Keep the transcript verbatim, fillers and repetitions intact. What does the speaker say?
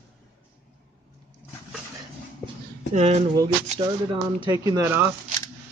And we'll get started on taking that off.